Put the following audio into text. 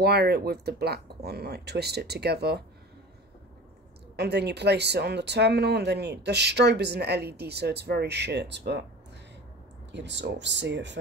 Wire it with the black one, like twist it together, and then you place it on the terminal, and then the strobe is an LED, so it's very shit, but you can sort of see it.